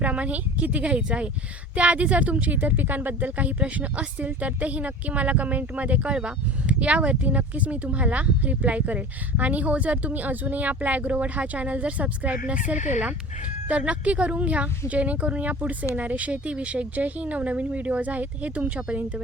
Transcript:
प्रमाण हे किती घ्यायचं आहे. त्याआधी जर तुमची इतर पिकांबद्दल काही प्रश्न असतील तर तेही नक्की मला कमेंटमध्ये कळवा, यावरती नक्कीच मी तुम्हाला रिप्लाय करेल. आणि हो, जर तुम्ही अजूनही आपला ॲग्रोवर्ल्ड हा चॅनल जर सबस्क्राईब नसेल केला तर नक्की करून घ्या, जेणेकरून या पुढचे येणारे शेतीविषयक जेही नवनवीन व्हिडिओज आहेत हे तुमच्यापर्यंत.